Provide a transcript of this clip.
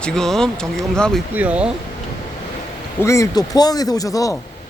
지금 정기검사하고 있고요. 고객님 또 포항에서 오셔서.